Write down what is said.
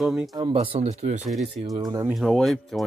Comics. Ambas son de Studio Series y de una misma wave, que bueno.